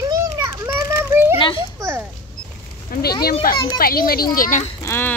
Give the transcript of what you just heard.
Ni nak mama beli Nah. Apa? Ambil dia 4 4 5 ringgit dah. Ha.